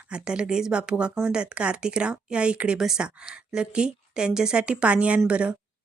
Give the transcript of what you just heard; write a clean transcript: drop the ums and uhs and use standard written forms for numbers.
आता लगेच बापू काका म्हणतात, कार्तिकराव या इकडे बसा, लकी त्यांच्यासाठी पाणी आण बरं.